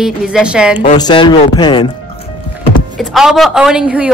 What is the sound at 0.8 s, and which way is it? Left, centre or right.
Speech, centre.